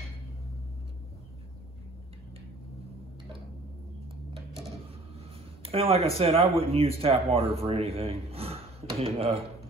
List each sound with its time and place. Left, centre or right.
5.6 s speech: right